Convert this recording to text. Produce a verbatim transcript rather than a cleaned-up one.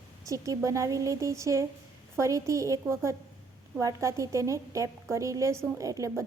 ચીક્કી બનાવી લીધી છે. ફરીથી એક વખત વાટકાથી તેને ટેપ કરી લેશું એટલે.